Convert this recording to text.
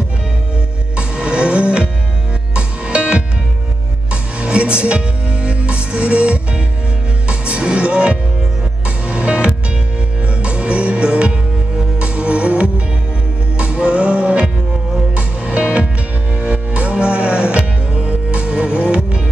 You tasted it too long. I only know I'm wrong. Now I know.